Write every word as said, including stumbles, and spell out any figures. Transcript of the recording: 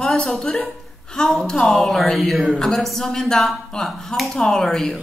Qual é a sua altura? How tall are you? Agora vocês vão emendar. Vamos lá. How tall are you?